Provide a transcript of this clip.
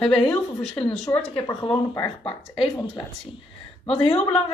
We hebben heel veel verschillende soorten. Ik heb er gewoon een paar gepakt. Even om te laten zien. Wat heel belangrijk